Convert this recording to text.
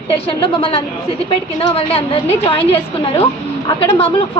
స్టేషన్లో మమ్మల్ని సిద్దిపేట కింద మమ్మల్ని అందరినీ జాయిన్ చేసుకున్నారు. అక్కడ మమ్మల్ని.